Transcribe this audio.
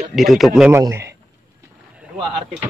Ditutup memang nih. Dua artis.